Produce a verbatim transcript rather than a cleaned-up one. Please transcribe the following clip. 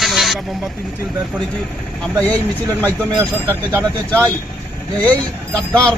আমরা মোমবাতি মিছিল বের করেছি। আমরা এই মিছিলের মাধ্যমে সরকারকে জানাতে চাই যে এই গাদ্দার।